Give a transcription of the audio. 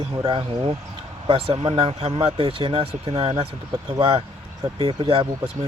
rāhū. Pasamanaṃ dhammatejena sotthinā nassantupaddavā sabbe bhayā vūpasamentu.